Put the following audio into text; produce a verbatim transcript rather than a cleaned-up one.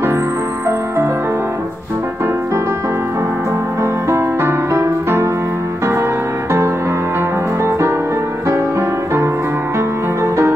(no speech)